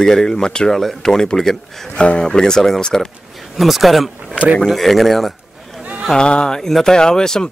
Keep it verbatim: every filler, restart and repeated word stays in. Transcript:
അധികാരികളിൽ മറ്റൊരാൾ ടോണി പുളിക്കൻ. ആ, പുളിക്കൻ സാറേ, നമസ്കാരം. നമസ്കാരം. എ- എങ്ങനെയാണ് ആ, ഇന്നത്തെ ആവേശം?